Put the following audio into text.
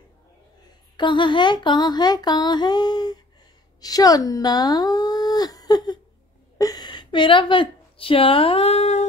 कहाँ है, कहाँ है, कहाँ है सोना? मेरा बच्चा।